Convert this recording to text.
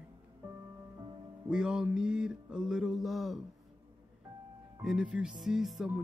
We all need a little love. And if you see someone